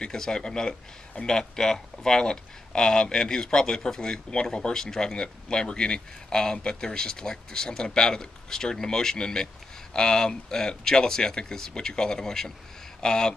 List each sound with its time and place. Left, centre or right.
0.0 s speech: centre